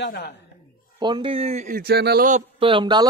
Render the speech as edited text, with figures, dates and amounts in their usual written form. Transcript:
पंडित जी, ई चैनलवा पे हम डाल।